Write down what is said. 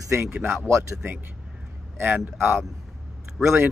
Think, not what to think. And really